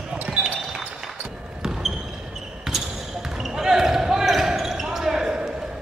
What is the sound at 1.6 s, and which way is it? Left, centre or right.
Basketball bounce, centre.